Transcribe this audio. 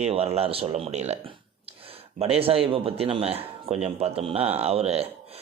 வரலாறு சொல்ல முடியல. படே சாஹிப்பை பற்றி நம்ம கொஞ்சம் பார்த்தோம்னா, அவர்